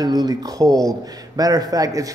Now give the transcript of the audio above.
Absolutely cold. Matter of fact, it's